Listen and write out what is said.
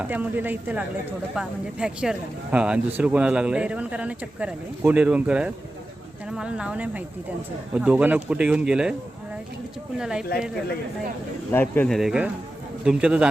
त्या मुलीला इथं लागलंय थोडं म्हणजे फ्रॅक्चर झालं. हां, आणि दुसरं कोणाला लागलं आहे? डेरवणकरांना चक्कर आली. कोण येरवणकर आहे? त्यांना मला नाव नाही माहिती त्यांचं. मग दोघांना कुठे घेऊन गेलं आहे? मला तिकडे चिपळूणला life. Life line नेलं आहे का? तुमच्या तर.